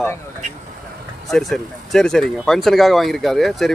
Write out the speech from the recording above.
சரி சரி சரி சரிங்க. ஃபங்க்ஷனுக்காக வாங்கியிருக்காரு. சரி.